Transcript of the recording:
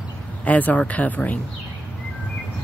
as our covering.